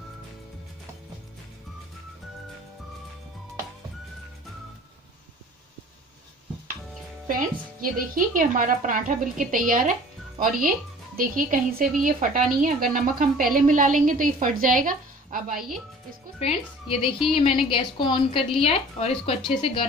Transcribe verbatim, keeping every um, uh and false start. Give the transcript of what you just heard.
Friends, ये देखिए ये हमारा पराठा बिल्कुल तैयार है और ये देखिए कहीं से भी ये फटा नहीं है। अगर नमक हम पहले मिला लेंगे तो ये फट जाएगा। अब आइए इसको फ्रेंड्स, ये देखिए ये मैंने गैस को ऑन कर लिया है और इसको अच्छे से गर्म।